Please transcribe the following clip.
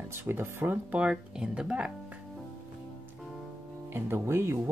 With the front part and the back. And the way you